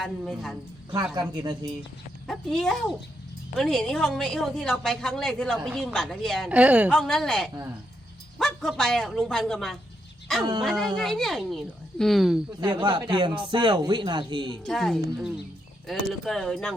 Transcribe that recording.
ไม่ทัน คลาดกันกี่นาที แป๊บเดียว มันเห็นไอ้ห้องไหมไอ้ห้องที่เราไปครั้งแรกที่เราไปยื่นบัตรนะพี่แอน เออเออ ห้องนั่นแหละ อ่า ปั๊บเข้าไปอะลุงพันธุ์ก็มาอ้าวมาได้ไงเนี่ยอย่างงี้เลย อืม เรียกว่าเพียงเสี้ยววินาที ใช่เออแล้วก็นั่ง